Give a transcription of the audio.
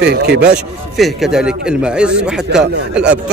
فيه الكباش، فيه كذلك الماعز وحتى الأبقار.